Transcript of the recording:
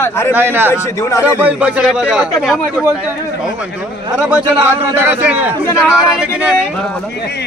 नाही ना. पैसे देऊन अरे बैल पैसे बघा. भाऊ मध्ये बोलतोय. अरे पैसे. तुमच्या नावावर आले की नाही?